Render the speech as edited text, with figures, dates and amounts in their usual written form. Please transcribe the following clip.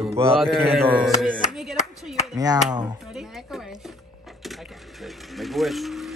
Blow out the candles. Wait, let me get a picture of you. Meow. Ready? Make a wish. Okay. Make a wish.